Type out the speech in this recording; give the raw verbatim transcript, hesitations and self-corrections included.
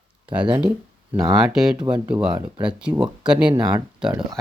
కాదండి. నాటేటువంటి వాడు ప్రతి ఒక్కరిని నాటుతాడు.